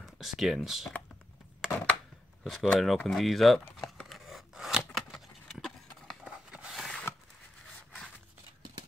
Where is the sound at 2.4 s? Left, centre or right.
Centre.